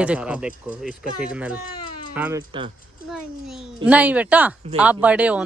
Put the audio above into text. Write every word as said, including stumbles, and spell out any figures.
ये देखो। देखो इसका सिग्नल। हाँ बेटा। नहीं बेटा, आप बड़े हो।